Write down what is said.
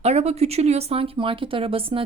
Araba küçülüyor, sanki market arabasına.